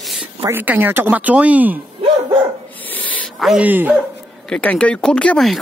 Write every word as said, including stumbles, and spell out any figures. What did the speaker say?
Phải cái cành này chọc mặt rồi. Ai, cái cành cây khốn kiếp này.